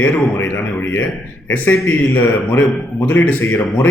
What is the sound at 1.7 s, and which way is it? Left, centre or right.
Speech, left.